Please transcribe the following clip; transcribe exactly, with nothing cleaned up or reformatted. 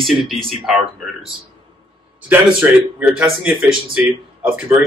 C to D C power converters. To demonstrate, we are testing the efficiency of converting